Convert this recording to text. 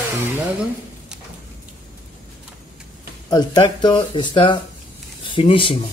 Un lado. Al tacto está finísimo.